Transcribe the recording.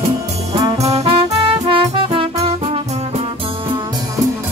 (no speech)